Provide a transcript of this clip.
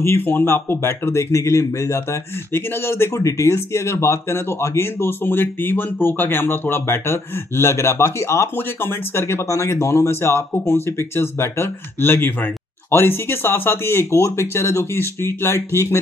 ही phone में आपको better देखने के लिए मिल जाता है। लेकिन अगर देखो डिटेल्स की अगर बात करें तो अगेन दोस्तों मुझे T1 Pro का कैमरा थोड़ा बेटर लग रहा है। बाकी आप मुझे कमेंट्स करके बताना कि दोनों में से आपको कौन सी पिक्चर्स बेटर लगी फ्रेंड। और इसी के साथ साथ ये एक और पिक्चर है जो कि स्ट्रीट लाइट ठीक मेरे